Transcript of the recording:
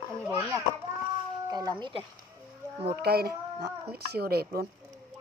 24 nha. Cây là mít này. Một cây này, đó, mít siêu đẹp luôn.